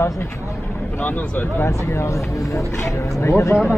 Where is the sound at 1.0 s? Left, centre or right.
Left.